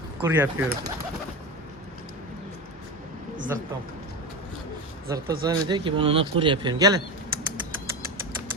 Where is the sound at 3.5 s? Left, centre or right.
Centre.